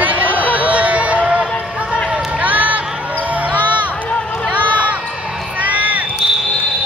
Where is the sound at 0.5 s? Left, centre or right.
Right.